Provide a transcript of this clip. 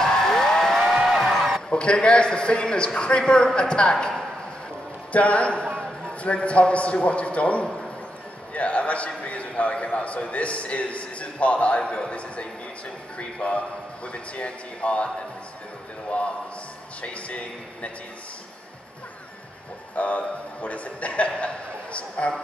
Okay guys, the theme is Creeper Attack. Dan, if you'd like to talk us through what you've done. Yeah, I'm actually pleased with how it came out. So this is part that I built. This is a mutant creeper with a TNT heart and his little arms chasing Netty's. What is it?